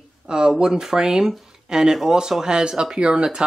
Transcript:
Wooden frame, and it also has up here on the top.